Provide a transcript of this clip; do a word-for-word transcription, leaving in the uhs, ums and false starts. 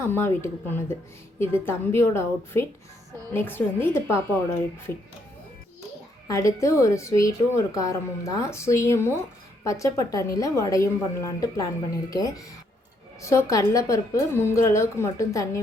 அம்மா வீட்டுக்கு போனது. இது தம்பியோட அவுட்ஃபிட். நெக்ஸ்ட் வந்து இது பாப்பாவோட அவுட்ஃபிட். அடுத்து ஒரு ஸ்வீட்டும் ஒரு காரமும் தான். சுயமும் பச்சை பட்டாணியில் வடையும் பண்ணலான்ட்டு பிளான் பண்ணியிருக்கேன். ஸோ கடலைப்பருப்பு முங்குற அளவுக்கு மட்டும் தண்ணி.